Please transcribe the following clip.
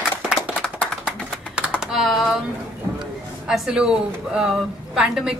అసలు పాండమిక్.